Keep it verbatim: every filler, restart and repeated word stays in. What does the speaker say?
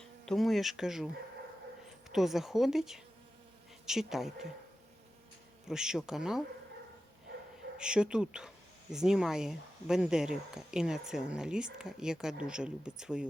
Тому я ж кажу, хто заходить, читайте, про що канал, що тут знімає бендерівка і націоналістка, яка дуже любить свою.